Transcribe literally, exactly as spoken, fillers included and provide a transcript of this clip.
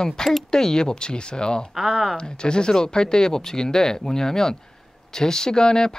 팔 대 이의 법칙이 있어요. 아, 제 스스로 팔 대 이의 법칙인데 뭐냐면 제 시간의